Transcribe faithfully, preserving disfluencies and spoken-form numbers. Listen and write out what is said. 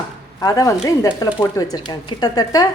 அதை வந்து இந்த இடத்துல போட்டு வச்சுருக்கேன். கிட்டத்தட்ட.